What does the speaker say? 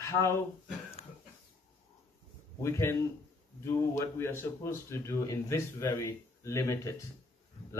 How we can do what we are supposed to do in this very limited.